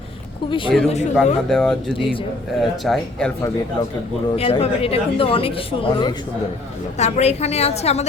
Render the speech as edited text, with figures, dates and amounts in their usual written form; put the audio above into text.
খুবই সুন্দর সুন্দর। রুবি পান্না দেওয়া যদি চায়, অ্যালফাবেট লকেট গুলো চাই। অ্যালফাবেট, এটা কিন্তু অনেক সুন্দর। অনেক সুন্দর একটা লকেট। তারপরে এখানে আছে আমাদের।